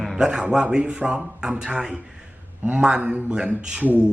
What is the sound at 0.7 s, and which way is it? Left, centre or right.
Speech, right.